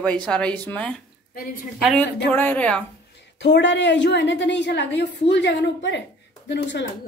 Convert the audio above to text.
भाई सारा इसमें। अरे थोड़ा ही रहा, थोड़ा रहा जो है ना, तने ऐसा लगा यो फूल जाएगा ना ऊपर, तने ऐसा लगा।